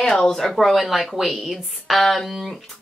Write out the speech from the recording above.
Nails are growing like weeds.